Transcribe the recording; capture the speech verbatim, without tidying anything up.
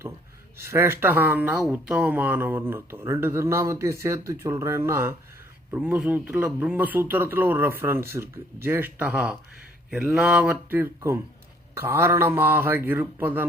அர்த்தம். சிரேஷ்டகான்னா உத்தமமானவர்னு அர்த்தம். ரெண்டு திருநாமத்தையும் சேர்த்து சொல்கிறேன்னா பிரம்மசூத்திரத்தில் பிரம்மசூத்திரத்தில் ஒரு ரெஃபரன்ஸ் இருக்குது. ஜேஷ்டகா எல்லாவற்றிற்கும் காரணமாக இருப்பதன்.